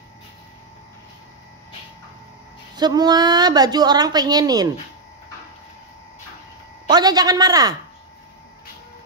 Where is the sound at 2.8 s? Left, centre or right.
Centre.